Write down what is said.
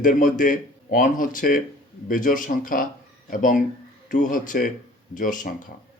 এদের মধ্যে 1 হচ্ছে বেজোড় সংখ্যা এবং 2 হচ্ছে জোড় সংখ্যা।